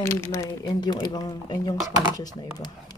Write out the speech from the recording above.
And yung sponges na iba.